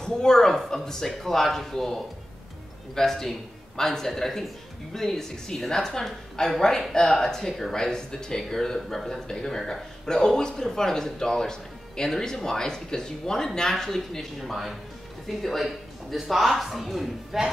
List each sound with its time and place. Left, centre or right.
0.0 s speech: centre